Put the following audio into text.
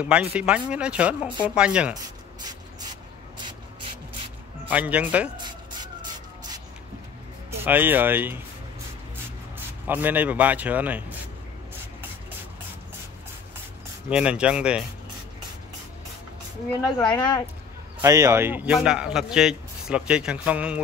បាញ់វិធីបាញ់មានអីច្រើនបងប្អូនបាញ់អញ្ចឹងបាញ់អញ្ចឹងទៅហើយអត់មានអីពិបាកច្រើនទេមានតែអញ្ចឹងទេ វានៅកន្លែងណា ហើយយើងដាក់ស្លឹកចេកខាងក្នុង។